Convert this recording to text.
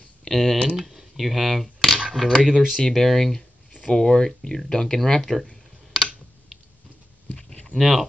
And then you have the regular C bearing for your Duncan Raptor. Now,